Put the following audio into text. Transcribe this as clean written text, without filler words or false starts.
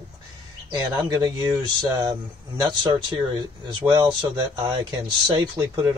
And I'm going to use nutserts here as well so that I can safely put it